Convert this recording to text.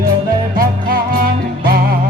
ยวได้พักค้างป่า